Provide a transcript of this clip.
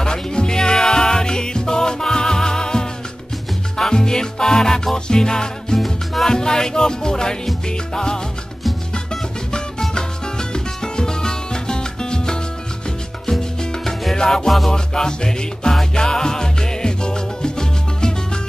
Para limpiar y tomar, también para cocinar, la traigo pura y limpita. El aguador caserita ya llegó.